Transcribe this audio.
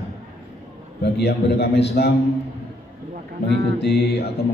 Bagi yang beragama Islam mengikuti atau.